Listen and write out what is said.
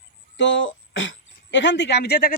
তো এখান থেকে আমি যে জায়গা।